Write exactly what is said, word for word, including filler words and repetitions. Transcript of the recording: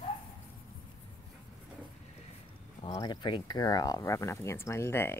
Oh, what a pretty girl rubbing up against my leg.